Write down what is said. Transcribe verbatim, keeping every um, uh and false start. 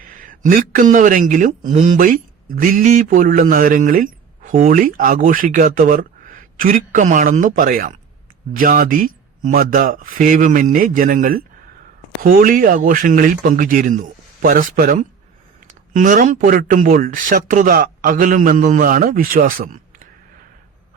നിൽക്കുന്നവരെങ്കിലും മുംബൈ, ദില്ലി പോലുള്ള നഗരങ്ങളിൽ ഹോളി ആഘോഷിക്കാത്തവർ ചുരുക്കമാണെന്ന് പറയാം. ജാതി മത ഭേദമന്യേ ജനങ്ങൾ ഹോളി ആഘോഷങ്ങളിൽ പങ്കുചേരുന്നു. പരസ്പരം നിറം പുരട്ടുമ്പോൾ ശത്രുത അകലുമെന്നതാണ് വിശ്വാസം.